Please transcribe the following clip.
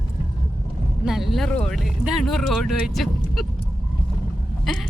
നല്ല റോഡ്, ഇതാണോ റോഡ് വെച്ചു.